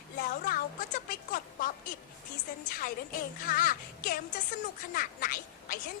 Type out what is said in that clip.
แล้วเราก็จะไปกด Pop It ที่เส้นชัยนั่นเองค่ะ เกมจะสนุกขนาดไหน ไปเล่น